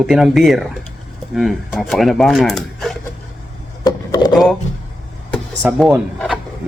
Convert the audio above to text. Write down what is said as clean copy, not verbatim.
Ng beer. Mapakinabangan. Ito, sabon.